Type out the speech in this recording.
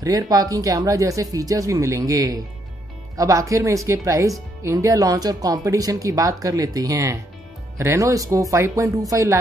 Rear parking camera जैसे features भी मिलेंगे। अब आखिर में इसके price, India launch और कंपटीशन की बात कर लेते हैं। रेनो इसको 5.25 लाख।